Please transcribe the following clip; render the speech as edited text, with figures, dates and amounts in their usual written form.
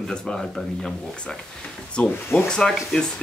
Und das war halt bei mir am Rucksack. So, Rucksack ist